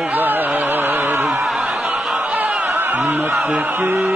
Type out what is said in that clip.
मत।